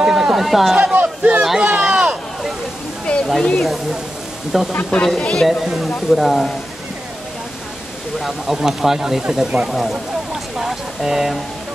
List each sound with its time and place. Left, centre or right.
0.0 s a sound: centre
0.9 s a sound: right
3.3 s speech: centre
5.0 s speech: centre
5.5 s speech: centre
8.2 s speech: centre